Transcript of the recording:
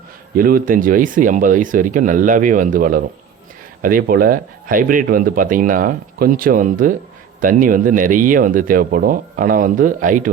75 வயசு 80 வயசு வரைக்கும் நல்லாவே வந்து வளரும். அதே போல் ஹைப்ரிட் வந்து பார்த்திங்கன்னா கொஞ்சம் வந்து தண்ணி வந்து நிறைய வந்து தேவைப்படும். ஆனால் வந்து ஹைட்.